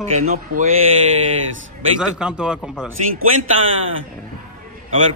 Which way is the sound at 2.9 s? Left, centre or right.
Right.